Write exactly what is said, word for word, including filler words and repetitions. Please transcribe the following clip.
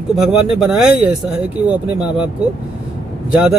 उनको भगवान ने बनाया ही ऐसा है कि वो अपने माँ बाप को ज़्यादा।